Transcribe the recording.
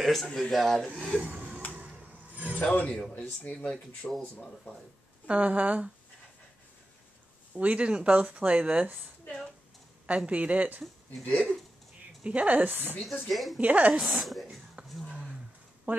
Embarrassingly bad. I'm telling you, I just need my controls modified. Uh-huh. We didn't both play this. No. And beat it. You did? Yes. You beat this game? Yes. Oh, dang. What